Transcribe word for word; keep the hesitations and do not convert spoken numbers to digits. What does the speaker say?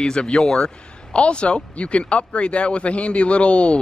of yore. Also, you can upgrade that with a handy little